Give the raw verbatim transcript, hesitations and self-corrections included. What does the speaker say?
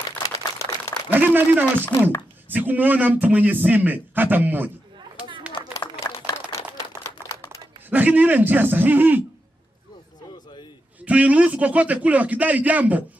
Lakini nani nawashukuru, sikumuona mtu mwenye sime hata mmoja. Lakini ile njia sahihi tuiruhusu kokote kule, wakidai jambo.